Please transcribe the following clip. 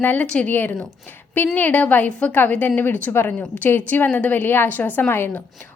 നല്ല ചിരിയായിരുന്നു. പിന്നീട് വൈഫ് കവിത എന്നെ വിളിച്ചു പറഞ്ഞു, ചേച്ചി വന്നത് വലിയ ആശ്വാസമായെന്നു.